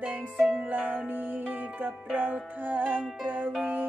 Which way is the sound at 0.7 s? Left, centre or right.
Right.